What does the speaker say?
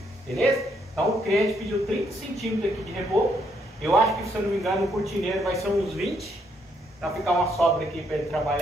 Beleza? Então o cliente pediu 30 centímetros aqui de reboco. Eu acho que, se eu não me engano, o cortineiro vai ser uns 20, para ficar uma sobra aqui para ele trabalhar.